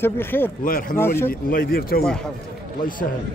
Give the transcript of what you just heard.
بخير. الله يرحم الوالدين، الله يدير تأويل، الله يسهل.